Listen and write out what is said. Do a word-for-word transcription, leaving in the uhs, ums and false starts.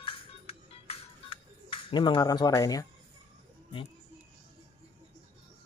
Ini mengeluarkan suara ini ya. Ini.